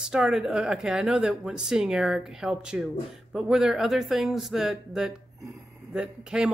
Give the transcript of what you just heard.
Started, okay, I know that when seeing Eric helped you, but were there other things that came